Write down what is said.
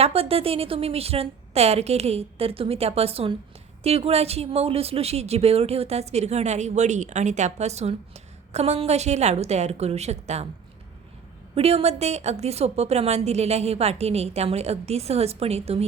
या पद्धतीने तुम्ही मिश्रण तयार केले तर तुम्ही त्यापासून तिळगुळाची मऊ लुसलुशी जिभेवर ठेवताच विरघळणारी वडी आणि त्यापासून खमंग असे लाडू तयार करू शकता. व्हिडिओमध्ये अगदी सोपं प्रमाण दिलेलं आहे वाटीने, त्यामुळे अगदी सहजपणे तुम्ही.